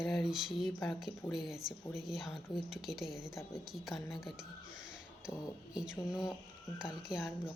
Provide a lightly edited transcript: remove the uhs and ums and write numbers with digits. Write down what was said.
ঋষি পার্কে পড়ে গেছে, পড়ে গিয়ে হাঁটু একটু কেটে গেছে, তারপরে কী কান্নাকাটি। তো এই জন্য কালকে আর।